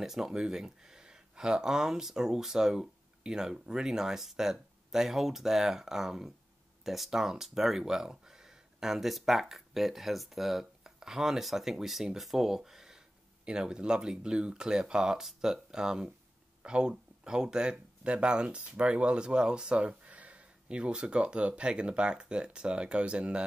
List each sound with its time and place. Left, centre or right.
0.0 s speech: centre